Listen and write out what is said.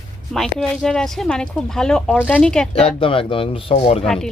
মাইক্রোরাইজার আছে, মানে খুব ভালো অর্গানিক একটা। একদম একদম একদম সব অর্গানিক।